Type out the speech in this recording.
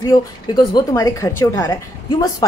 हो because वो तुम्हारे खर्चे उठा रहा है। You must.